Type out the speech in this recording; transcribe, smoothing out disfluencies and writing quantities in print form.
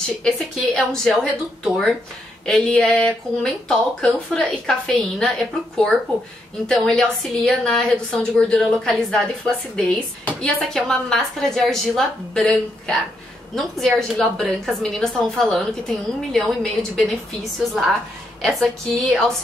Esse aqui é um gel redutor. Ele é com mentol, cânfora e cafeína, é pro corpo, então ele auxilia na redução de gordura localizada e flacidez. E essa aqui é uma máscara de argila branca. Não usei argila branca, as meninas estavam falando que tem 1,5 milhão de benefícios lá. Essa aqui auxilia